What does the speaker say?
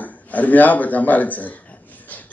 அருமையாக சமாளிச்சார்.